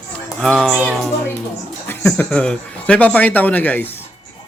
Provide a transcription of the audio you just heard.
So ipapakita ko na, guys.